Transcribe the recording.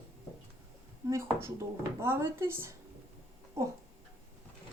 Не хочу довго бавитись. О!